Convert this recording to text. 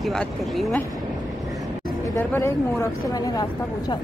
की बात कर रही हूँ मैं। इधर पर एक मूर्ख से मैंने रास्ता पूछा।